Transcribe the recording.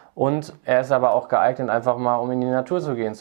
Und er ist aber auch geeignet, einfach mal, um in die Natur zu gehen.